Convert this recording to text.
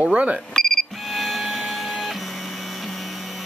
We'll run it.